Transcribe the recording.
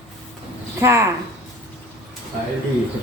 ค่ะ ขายดี